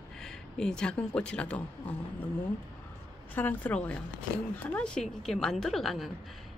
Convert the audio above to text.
이 작은 꽃이라도 너무 사랑스러워요. 지금 하나씩 이렇게 만들어가는.